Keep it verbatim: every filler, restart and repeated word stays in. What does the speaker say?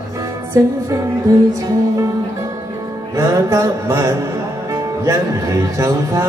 怎分對錯？那得問，因如就花。